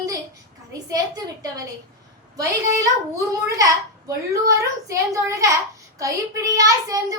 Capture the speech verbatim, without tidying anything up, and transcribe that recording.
கரை சேர்த்து விட்டவளே. வைகையில ஊர் முழுக வள்ளுவரும் சேர்ந்தொழுக கைப்பிடியாய் சேர்ந்து.